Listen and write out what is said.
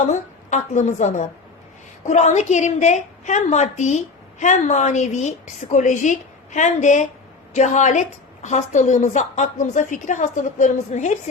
Mı, aklımıza mı? Kur'an-ı Kerim'de hem maddi hem manevi, psikolojik hem de cehalet hastalığımıza, aklımıza, fikri hastalıklarımızın hepsini